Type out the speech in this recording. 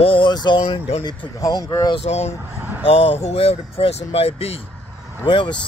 Boys on it. Don't need to put your homegirls on it. Whoever the person might be. Whoever.